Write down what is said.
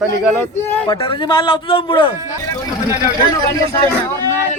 आता निघालो. पटाराची माल लावतो जाऊन पुढं.